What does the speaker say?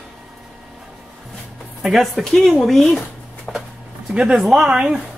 I guess the key will be to get this line.